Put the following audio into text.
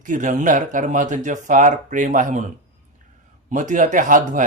की रंगणार, कारण मला त्यांचे फार प्रेम आहे म्हणून. मग ती जाते हात धुवायला.